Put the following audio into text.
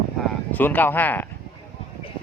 095